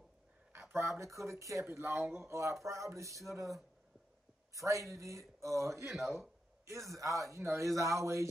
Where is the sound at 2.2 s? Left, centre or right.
Right.